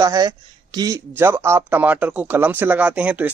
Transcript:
है कि जब आप टमाटर को कलम से लगाते हैं तो।